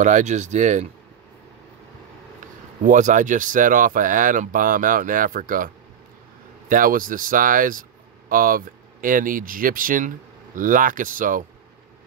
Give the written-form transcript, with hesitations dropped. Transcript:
What I just did was I just set off an atom bomb out in Africa that was the size of an Egyptian Luxor.